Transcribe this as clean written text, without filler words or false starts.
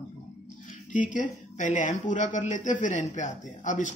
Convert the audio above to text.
ठीक है, पहले एम पूरा कर लेते हैं फिर एन पे आते हैं। अब इसको।